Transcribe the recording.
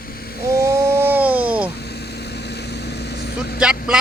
โอ้ สุดจัดปลา